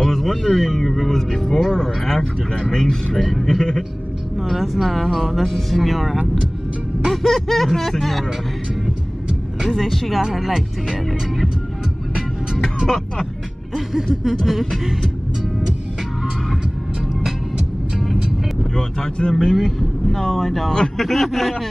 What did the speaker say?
I was wondering if it was before or after that Main Street. No, that's not a hoe. That's a senora. Senora. They say she got her life together. You want to talk to them, baby? No, I don't.